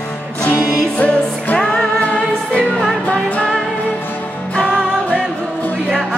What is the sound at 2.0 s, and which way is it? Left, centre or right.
Music, left.